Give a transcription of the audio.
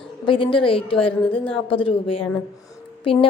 അപ്പോൾ ഇതിന്റെ റേറ്റ് വരുന്നത് 40 രൂപയാണ്. പിന്നെ.